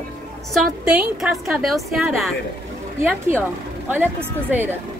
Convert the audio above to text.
Só tem Cascavel Ceará. E aqui, ó, olha a cuscuzeira.